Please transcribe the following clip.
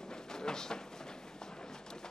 ماشي.